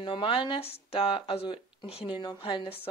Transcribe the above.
Normalen Nest, da, also nicht in den normalen Nest,